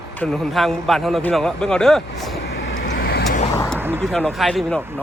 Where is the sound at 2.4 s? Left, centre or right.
Left.